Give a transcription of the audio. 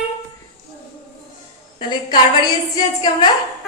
তাহলে কার বাড়ি এসেছি আজকে আমরা?